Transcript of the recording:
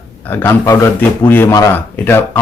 গান পাউডার দিয়ে পুড়িয়ে মারা, এটা।